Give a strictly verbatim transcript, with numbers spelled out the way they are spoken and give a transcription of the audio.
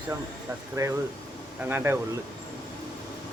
ലക്ഷം subscribe അങ്ങാണ്ടേ ഉള്ളു.